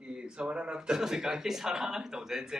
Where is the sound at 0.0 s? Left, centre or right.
Right.